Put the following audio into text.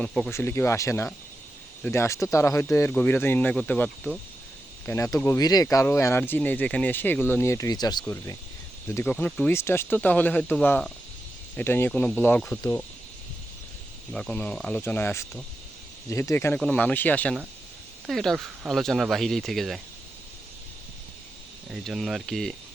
কোনো প্রকৌশলী কেউ আসে না। যদি আসতো তারা হয়তো এর গভীরতা নির্ণয় করতে পারতো, কেন এত গভীরে কারো এনার্জি নেই যে এখানে এসে এগুলো নিয়ে একটু রিচার্জ করবে। যদি কখনো ট্যুরিস্ট আসতো তাহলে হয়তো বা এটা নিয়ে কোনো ব্লগ হতো বা কোনো আলোচনায় আসতো। যেহেতু এখানে কোনো মানুষই আসে না, তাই এটা আলোচনার বাহিরেই থেকে যায়। এই জন্য আর কি।